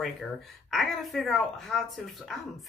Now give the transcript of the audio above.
Breaker. I gotta figure out how to, I'm